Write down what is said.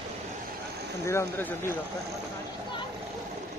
अंधेरा अंधेरा जल्दी हो जाता है।